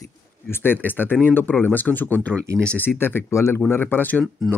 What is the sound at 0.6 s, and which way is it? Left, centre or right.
Speech, left.